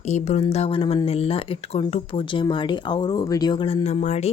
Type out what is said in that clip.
ಈ ಬೃಂದಾವನವನ್ನೆಲ್ಲ ಇಟ್ಕೊಂಡು ಪೂಜೆ ಮಾಡಿ ಅವರು ವಿಡಿಯೋಗಳನ್ನು ಮಾಡಿ.